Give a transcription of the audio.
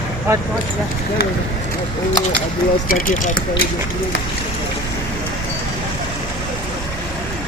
Aç aç gel. Gel oğlum. O Hacı hastayı götürüyor.